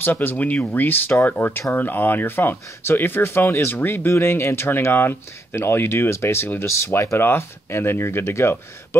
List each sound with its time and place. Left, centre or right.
0.0 s speech: left
7.2 s speech: left